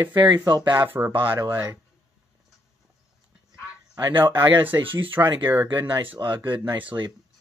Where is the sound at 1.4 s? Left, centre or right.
Right.